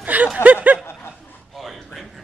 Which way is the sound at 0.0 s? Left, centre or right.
Right.